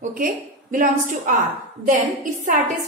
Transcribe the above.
Okay, belongs to R, then it satisfies.